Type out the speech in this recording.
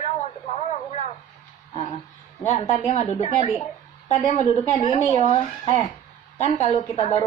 Bilang maksud mama gue bilang. Enggak, ntar dia mah duduknya di ini yo. Kan kalau kita baru.